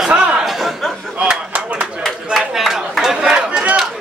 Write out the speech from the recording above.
Time. Oh, I wanted to clap that up. Clap it up.